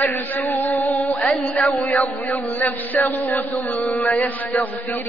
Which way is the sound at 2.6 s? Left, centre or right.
Left.